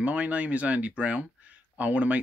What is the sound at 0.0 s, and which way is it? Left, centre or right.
Speech, right.